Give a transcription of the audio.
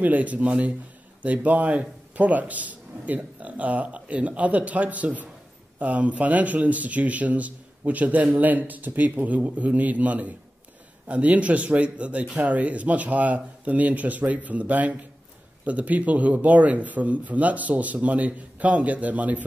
Accumulated money, they buy products in other types of financial institutions, which are then lent to people who need money. And the interest rate that they carry is much higher than the interest rate from the bank, but the people who are borrowing from that source of money can't get their money from